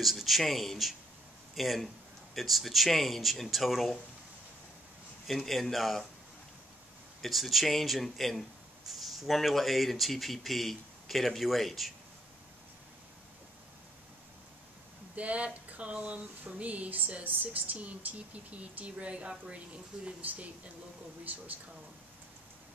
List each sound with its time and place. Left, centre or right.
0.0 s speech: centre
5.2 s speech: centre
7.2 s speech: centre
15.1 s speech: right